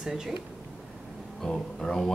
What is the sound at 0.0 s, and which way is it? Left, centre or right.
Speech, centre.